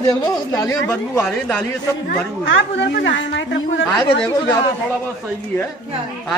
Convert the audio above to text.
देखो नाली में बदबू आ रही है, नाली सब भरी हुई है। आप उधर को जाए, हमारी तरफ उधर आगे देखो, यहाँ तो थोड़ा बहुत सही है।